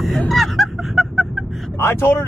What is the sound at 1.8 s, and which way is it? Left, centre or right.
Speech, left.